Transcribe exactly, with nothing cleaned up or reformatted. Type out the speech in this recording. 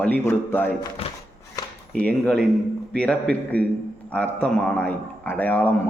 வழி கொடுத்தாய். எங்களின் பிறப்பிற்கு அர்த்தமானாய், அடையாளம்.